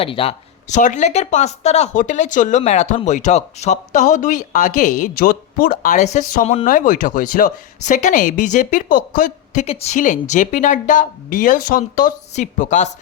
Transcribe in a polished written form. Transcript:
সল্টলেকের পাঁচতারা হোটেলে চলল ম্যারাথন বৈঠক। সপ্তাহ দুই আগে যোধপুর আরএসএস সমন্বয় বৈঠক হয়েছিল। সেখানে বিজেপির পক্ষ থেকে ছিলেন জেপি নাড্ডা, বিএল সন্তোষ, শিবপ্রকাশ।